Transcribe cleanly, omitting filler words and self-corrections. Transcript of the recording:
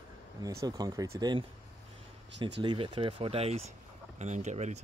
And it's all concreted in. Just need to leave it 3 or 4 days and then get ready to